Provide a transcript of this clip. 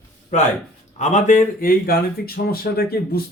প্রায়। আমাদের এই গাণিতিক সমস্যাটাকে বুঝতে